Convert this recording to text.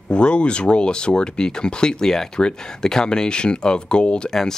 Rose Rolesor to be completely accurate. The combination of gold and